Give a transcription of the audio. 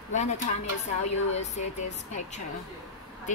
When the time is out, you will see this picture.